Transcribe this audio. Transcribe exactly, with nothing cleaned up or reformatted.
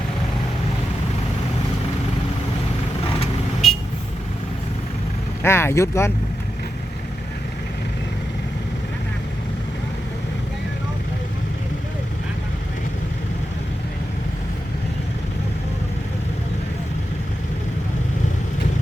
อ่าหยุดก่อน